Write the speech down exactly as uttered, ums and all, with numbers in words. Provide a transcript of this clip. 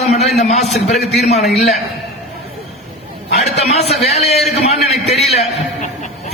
இந்த மாசத்துக்கு பிறகு தீர்மானம் இல்ல. அடுத்த மாசம் வேலையே இருக்குமான்னு எனக்கு தெரியல.